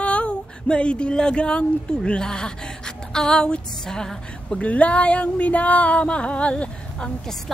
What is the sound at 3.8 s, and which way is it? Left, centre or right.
Speech, centre.